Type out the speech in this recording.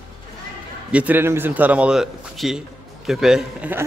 Getirelim bizim taramalı Cookie köpeği.